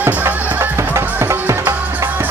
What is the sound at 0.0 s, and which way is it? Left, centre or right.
Music, right.